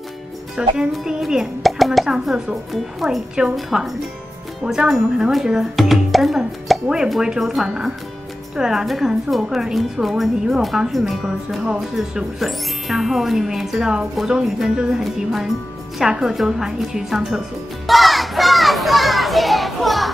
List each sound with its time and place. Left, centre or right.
0.6 s speech: centre
1.6 s a sound: centre
2.0 s speech: centre
5.8 s music: centre
7.1 s speech: centre
12.1 s speech: centre
12.4 s speech: centre
17.8 s children playing: centre